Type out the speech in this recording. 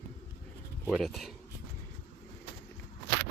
Поряд.